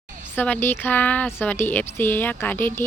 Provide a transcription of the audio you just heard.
สวัสดีค่ะ สวัสดี FC ยาการ์เด้นที่